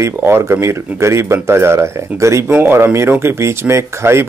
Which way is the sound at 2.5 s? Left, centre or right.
Right.